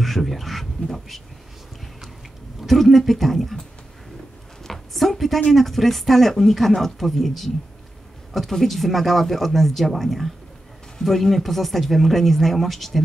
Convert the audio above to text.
Pierwszy wiersz. Dobrze. Trudne pytania. Są pytania, na które stale unikamy odpowiedzi. Odpowiedź wymagałaby od nas działania. Wolimy pozostać we mgle nieznajomości.